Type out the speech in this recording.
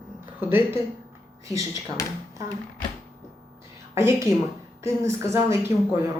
Ходити фішечками. Так. А якими? Ти не сказала, яким кольором.